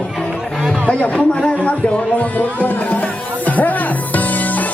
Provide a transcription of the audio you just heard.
ขยับเข้ามาได้นะครับ เดี๋ยวระวังรถด้วยนะครับ เฮ้